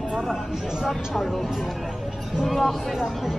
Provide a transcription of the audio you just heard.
Շատ չար հոգի ունե։ Քուր ու ախպեր ա։